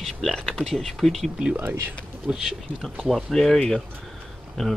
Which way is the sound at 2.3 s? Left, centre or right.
Centre.